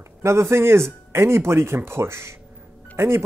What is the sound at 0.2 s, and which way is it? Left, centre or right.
Speech, right.